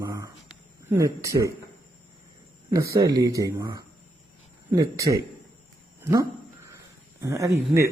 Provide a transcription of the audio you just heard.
မှာနှစ်ထိပ်24ချိန်မှာနှစ်ထိပ်နော်။အဲ့ဒီနှစ်။